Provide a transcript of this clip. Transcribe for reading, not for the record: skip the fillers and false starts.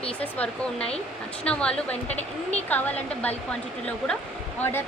Pieces వరకు ఉన్నాయి. నచ్చిన వాళ్ళు వెంటనే ఎన్ని కావాలంటే బల్క్ క్వాంటిటీలో కూడా ఆర్డర్.